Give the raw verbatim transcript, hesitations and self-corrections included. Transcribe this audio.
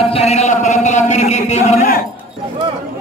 చనిగల పలకల అక్కడికి తీవ్రము.